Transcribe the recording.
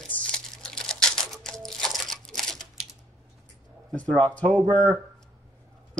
Mr. October.